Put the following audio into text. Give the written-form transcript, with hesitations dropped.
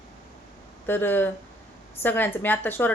तर सगळ्यांचं मी आता शॉर्ट.